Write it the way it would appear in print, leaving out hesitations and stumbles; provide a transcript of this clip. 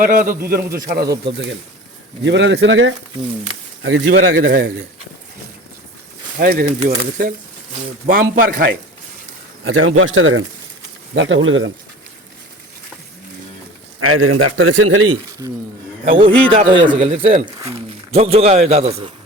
জিবাটা তো দুধের মতো সাদা ধপধপ দেখেন। জিবাটা দেখছেন আগে? আগে জিবাটা আগে দেখায় আগে। এই দেখেন জিবাটা দেখছেন, বাম্পার খায়। আচ্ছা এখন বয়সটা দেখেন, দাঁতটা খুলে দেখেন। এই দেখেন দাঁতটা দেখছেন খালি, হ্যাঁ, ওহি দাঁত হয়ে আছে খালি দেখছেন, ঝকঝকা হয়ে দাঁত আছে।